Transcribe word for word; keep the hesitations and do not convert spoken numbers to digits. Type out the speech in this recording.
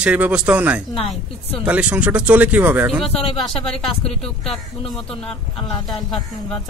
সেই ব্যবস্থাও নাই? নাই, কিচ্ছু নাই। তাহলে সংসারটা চলে কিভাবে এখন? এবছর ওই বাসা বাড়ি কাজ করি টুকটাক কোনো মতন, আল্লাহ ডাল ভাত নুন ভাত।